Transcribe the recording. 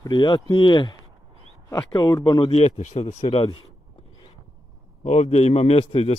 Prijatnije, a kao urbano dijete, šta da se radi. Ovdje ima mjesto i da